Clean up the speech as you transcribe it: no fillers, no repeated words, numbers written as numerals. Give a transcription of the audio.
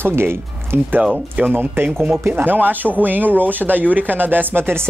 Sou gay, então eu não tenho como opinar. Não acho ruim o roast da Utica na 13ª.